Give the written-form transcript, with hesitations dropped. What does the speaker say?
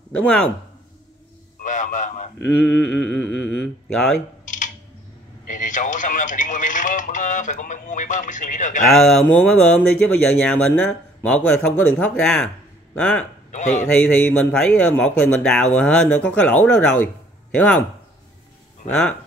Đúng không? Vâng. Ừ. Rồi. Thì cháu xem là phải đi mua máy bơm, phải có mua máy bơm mới xử lý được cái này. Ờ, mua máy bơm đi chứ bây giờ nhà mình á, một là không có đường thoát ra. Đó. Thì mình phải, một là mình đào mà hên rồi có cái lỗ đó rồi, hiểu không? Đó.